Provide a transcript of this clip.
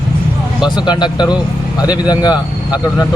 Bus conductor, అదేవిధంగా అక్కడ ఉన్నటువంటి.